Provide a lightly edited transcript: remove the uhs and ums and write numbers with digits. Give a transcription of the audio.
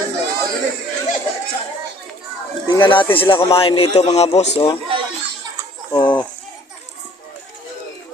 Tingnan natin sila kumain dito, mga boss, oh. Oh.